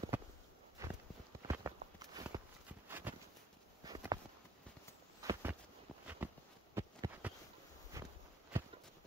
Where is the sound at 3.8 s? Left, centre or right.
Centre.